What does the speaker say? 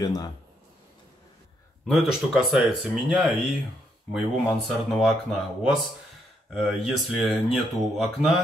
Но это что касается меня и моего мансардного окна. У вас, если нету окна,